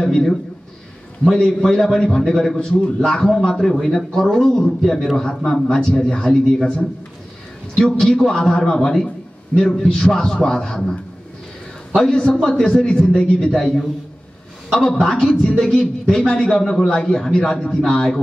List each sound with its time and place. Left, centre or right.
0.0 s a man's voice: centre
5.4 s speech: centre
5.8 s a man's voice: centre
12.0 s a man's voice: centre
16.5 s a man's voice: centre